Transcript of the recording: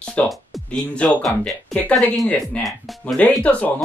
気と臨場感で、結果的にですね、もうレイトショーの